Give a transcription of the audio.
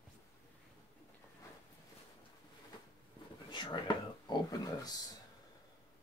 Try to open this.